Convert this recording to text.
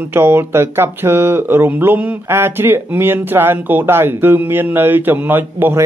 ចូលទៅកាប់ឈើរំលំអាជ្រៀកមានច្រើនគោលដៅ គឺមាននៅចំណុចបុ